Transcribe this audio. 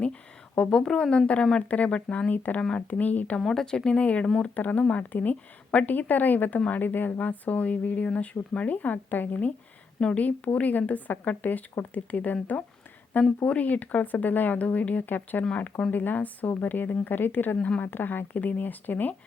ಒಬ್ಬೊಬ್ಬರು ಒಂದೊಂದು ಥರ ಮಾಡ್ತಾರೆ, ಬಟ್ ನಾನು ಈ ಥರ ಮಾಡ್ತೀನಿ. ಈ ಟೊಮೊಟೊ ಚಟ್ನಿನ 2-3 ಥರನೂ ಮಾಡ್ತೀನಿ, ಬಟ್ ಈ ಥರ ಇವತ್ತು ಮಾಡಿದೆ ಅಲ್ವಾ, ಸೊ ಈ ವಿಡಿಯೋನ ಶೂಟ್ ಮಾಡಿ ಹಾಕ್ತಾಯಿದ್ದೀನಿ. ನೋಡಿ, ಪೂರಿಗಂತೂ ಸಖತ್ ಟೇಸ್ಟ್ ಕೊಡ್ತಿತ್ತು ಇದಂತೂ. ನಾನು ಪೂರಿ ಹಿಟ್ಟು ಕಳ್ಸೋದೆಲ್ಲ ಯಾವುದೂ ವೀಡಿಯೋ ಕ್ಯಾಪ್ಚರ್ ಮಾಡ್ಕೊಂಡಿಲ್ಲ, ಸೊ ಬರೀ ಅದನ್ನು ಕರಿತಿರೋದನ್ನ ಮಾತ್ರ ಹಾಕಿದ್ದೀನಿ ಅಷ್ಟೇ.